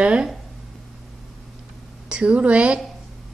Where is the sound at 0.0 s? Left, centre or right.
Centre.